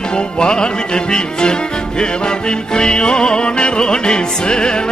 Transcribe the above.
Βαν και πίντσε, και να την κρύο νερόν.